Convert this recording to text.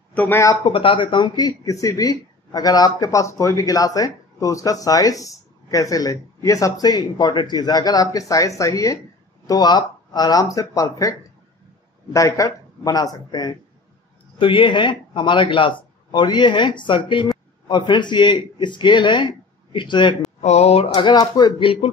तो मैं आपको बता देता हूँ कि किसी भी, अगर आपके पास कोई भी गिलास है तो उसका साइज कैसे ले, ये सबसे इम्पोर्टेंट चीज़ है। अगर आपके साइज सही है तो आप आराम से perfect die cut बना सकते हैं। तो ये है हमारा गिलास और ये है सर्किल में, और फ्रेंड्स ये स्केल है स्ट्रेट में। और अगर आपको बिल्कुल